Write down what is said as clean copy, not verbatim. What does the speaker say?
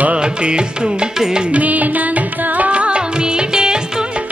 వాటేస్తుంటే. మేనంతా మీటేస్తుంటే.